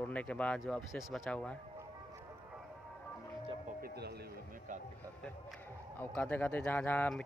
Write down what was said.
तोड़ने के बाद जो अवशेष बचा हुआ है। मिर्चा पकैत रहलै ओहिमे काते काते। और काते काते जहाँ जहाँ।